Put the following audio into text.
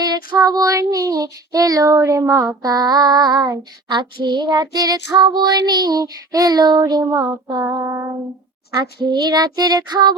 খবর নিয়ে এলো রে মকায়, আখিরাতের খবর নিয়ে এলো রে মকায়, আখিরাতের খবর।